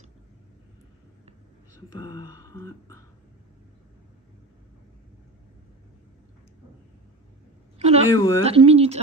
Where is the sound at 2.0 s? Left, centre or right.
Centre.